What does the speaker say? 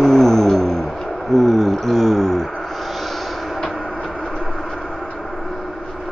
Ooh, ooh, ooh.